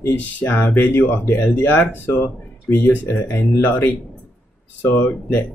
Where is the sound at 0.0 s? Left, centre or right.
Left.